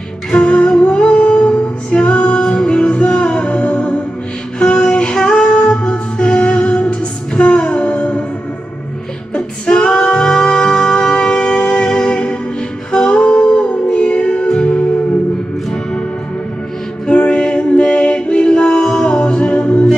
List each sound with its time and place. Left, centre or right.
0.3 s music: left
9.3 s music: left
17.0 s music: left